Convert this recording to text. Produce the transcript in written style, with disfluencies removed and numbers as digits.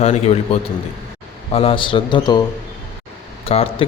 వెళ్ళిపోతుంది. అలా శ్రద్ధతో కార్తీక.